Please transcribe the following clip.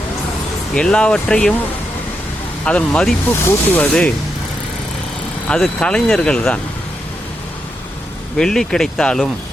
எல்லாவற்றையும் அதன் மதிப்பு கூட்டுவது அது கலைஞர்கள்தான். வெள்ளி கிடைத்தாலும்.